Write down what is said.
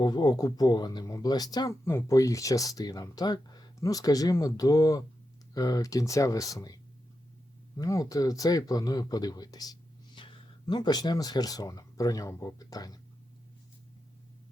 Окупованим областям, ну, по їх частинам, так? Ну, скажімо, до кінця весни. Ну, от це і планую подивитись. Ну, почнемо з Херсона. Про нього було питання.